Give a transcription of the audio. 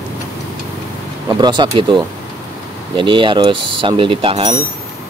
Ngebrosot gitu. Jadi harus sambil ditahan.